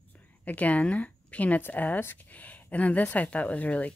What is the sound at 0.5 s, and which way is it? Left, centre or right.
A woman's voice, left.